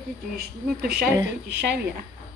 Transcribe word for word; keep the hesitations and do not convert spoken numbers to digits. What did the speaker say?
Nó tôi sai thì chỉ sai vậy.